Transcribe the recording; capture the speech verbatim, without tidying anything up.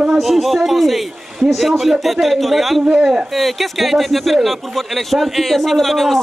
Au Haut Conseil des collectivités territoriales. Et qu'est-ce qui a été déterminant pour votre élection et si vous avez aussi